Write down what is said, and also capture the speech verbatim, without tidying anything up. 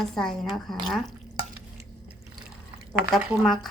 ใส่นะคะ แต่แต่ผู้มัก